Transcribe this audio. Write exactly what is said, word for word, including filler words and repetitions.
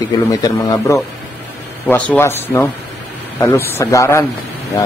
Kilometer mga bro. Was-was, no? Halos sagaran. Yan.